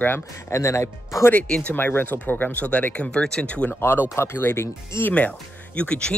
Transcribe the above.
And then I put it into my rental program so that it converts into an auto-populating email. You could change